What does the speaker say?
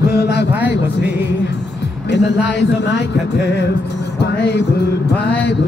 Will I, why was me in the lives of my captives? Why would?